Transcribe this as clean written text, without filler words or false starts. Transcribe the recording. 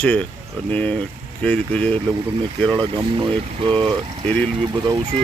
છે અને કઈ રીતે છે. એટલે હું તમને કેરાળા ગામનો એક એરિયલ વ્યૂ બતાવું છું.